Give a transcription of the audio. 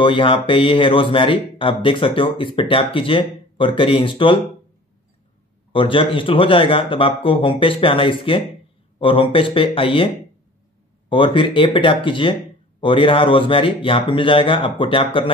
तो यहाँ पे ये है रोज़मेरी, आप देख सकते हो। इस पे टैप कीजिए और करिए इंस्टॉल। और जब इंस्टॉल हो जाएगा तब आपको होम पेज पे आना है इसके, और होम पेज पे आइए और फिर ए पे टैप कीजिए और ये रहा रोज़मेरी, यहाँ पे मिल जाएगा, आपको टैप करना।